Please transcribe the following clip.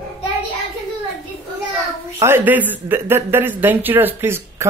Daddy, I can do like this. No. That is dangerous. Please come.